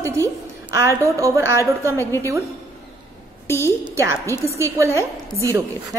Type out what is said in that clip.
होती थी r dot over r dot का magnitude T cap, ये किसके इक्वल है, जीरो के, है।